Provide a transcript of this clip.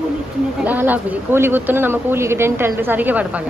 ಲಾಲಾಪುಜಿ ಕೂಲಿ ಗೊತ್ತು ನಮ್ಮ ಕೂಲಿಗೆ ಡೆಂಟಲ್ ಸರಿಗೆ ಪಡ್ಪಾಗ.